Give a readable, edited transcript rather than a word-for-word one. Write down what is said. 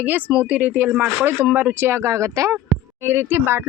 Smoothie ರೀತಿಯಲ್ಲಿ ಮಾಡ್ಕೊಳ್ಳಿ, ತುಂಬ ರುಚಿಯಾಗುತ್ತೆ. ಈ ರೀತಿ ಬಾಟ್ಲು.